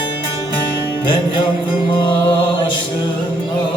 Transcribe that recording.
Ben yandım aşkına.